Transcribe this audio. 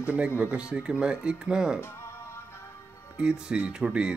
کرنا اک وقت سی کہ میں اک نا عید سی، چھوٹی عید۔